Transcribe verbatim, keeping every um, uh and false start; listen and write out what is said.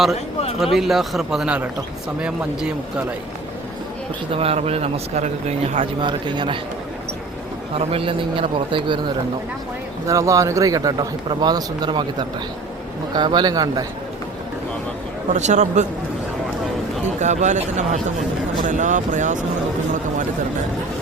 ആറ് റബീഉൽ ആഖിർ പതിനാല് കേട്ടോ. സമയം അഞ്ചേ മുക്കാലായി. പരിശുദ്ധമായ ഹറമിൽ നമസ്കാരമൊക്കെ കഴിഞ്ഞ് ഹാജിമാരൊക്കെ ഇങ്ങനെ ഹറമിൽ നിന്ന് ഇങ്ങനെ പുറത്തേക്ക് വരുന്ന രംഗം. എന്തായാലും അള്ളാഹ് അനുഗ്രഹിക്കട്ടെ കേട്ടോ. ഈ പ്രഭാതം സുന്ദരമാക്കി തരട്ടെ. നമുക്ക് കാബാലയം കാണണ്ടേ? പടച്ച റബ്ബ് ഈ കാബാലയത്തിന്റെ മഹത്വം കൊണ്ട് നമ്മുടെ എല്ലാ പ്രയാസങ്ങളും ദുഃഖങ്ങളൊക്കെ മാറ്റി തരട്ടെ.